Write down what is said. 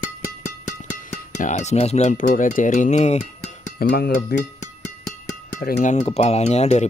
Nah, 99 Pro Red Cherry ini memang lebih ringan kepalanya dari.